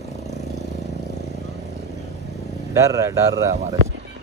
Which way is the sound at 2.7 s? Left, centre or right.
Centre.